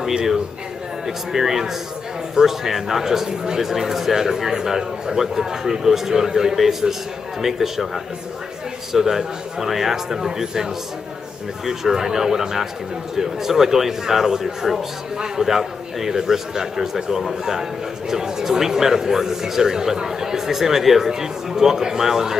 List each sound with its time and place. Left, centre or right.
0.0 s speech: centre